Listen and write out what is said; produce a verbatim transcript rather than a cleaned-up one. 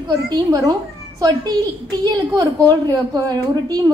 ஒரு டீம் வரும். So D டிஎலுக்கு ஒரு கோல், ஒரு டீம்.